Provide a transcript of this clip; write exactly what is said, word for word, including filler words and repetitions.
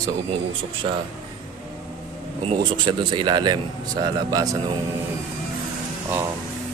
So umuusok siya. Umuusok siya dun sa ilalim, sa labasan ng um,